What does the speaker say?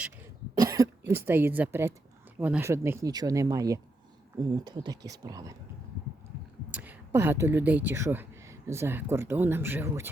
Стоїть запрет, вона ж од них нічого не має. От, отакі справи. Багато людей, ті, що за кордоном живуть.